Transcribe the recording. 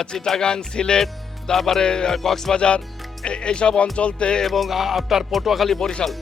চিটাগাং, সিলেট, তারপরে কক্সবাজার, এইসব অঞ্চলতে এবং আপনার পটুয়াখালী, বরিশাল।